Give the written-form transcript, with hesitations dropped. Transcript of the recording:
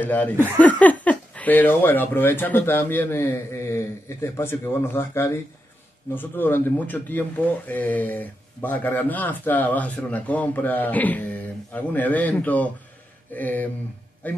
Bailarina. Pero bueno, aprovechando también este espacio que vos nos das, Cari, nosotros durante mucho tiempo vas a cargar nafta, vas a hacer una compra, algún evento. Hay